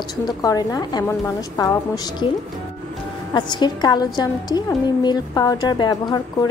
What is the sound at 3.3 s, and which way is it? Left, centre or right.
A woman's voice, centre.